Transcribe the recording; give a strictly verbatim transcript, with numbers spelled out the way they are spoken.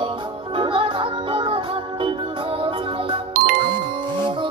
ሩባታት ጎቦታት ኩሉ በፂሐዮ።